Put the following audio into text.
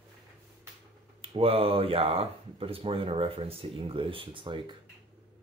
Well, yeah, but it's more than a reference to English. It's like